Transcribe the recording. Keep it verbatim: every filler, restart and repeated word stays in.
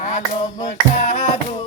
Alam Sadhu.